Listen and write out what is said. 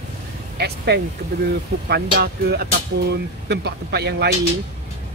Expand kepada Foodpanda ke ataupun tempat-tempat yang lain.